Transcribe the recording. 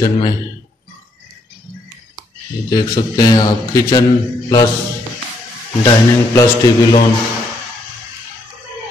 में ये देख सकते हैं आप, kitchen plus dining plus TV lounge।